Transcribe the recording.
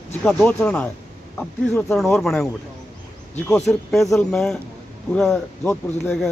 जिका दो चरण आए, अब तीसरा चरण और बनेगा बेटे, जिको सिर्फ पेयजल में पूरे जोधपुर जिले के।